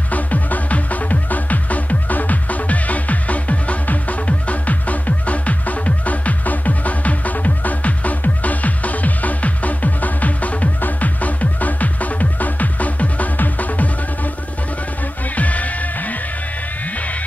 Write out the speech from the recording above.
(no speech)